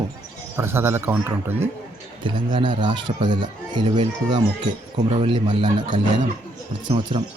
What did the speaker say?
ప్రసాదాల కౌంటర్ ఉంటుంది. తెలంగాణ రాష్ట్ర ప్రజల ఇలవేల్పుగా మొక్కే కొమురవెల్లి మల్లన్న కళ్యాణం ప్రతి సంవత్సరం.